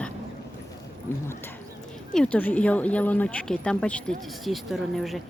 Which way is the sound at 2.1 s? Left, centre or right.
Centre.